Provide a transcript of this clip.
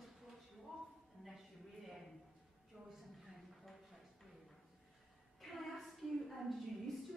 Puts you off unless you really enjoy some kind of cultural experience. Can I ask you, did you used to